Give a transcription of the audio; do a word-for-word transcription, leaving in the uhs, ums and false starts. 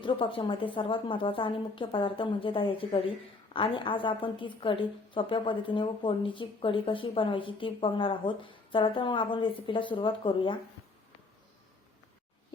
पितृपक्षामध्ये सर्वात महत्त्वाचा आणि मुख्य पदार्थ म्हणजे दह्याची कढी आणि आज आपण तीच कढी सोप्या पद्धतीने व फोडणीची कढी कशी बनवायची ती बघणार आहोत. चला तर मग आपण रेसिपीला सुरुवात करूया.